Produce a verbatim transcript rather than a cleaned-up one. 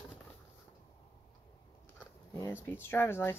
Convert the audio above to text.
Here's Pete's driver's license.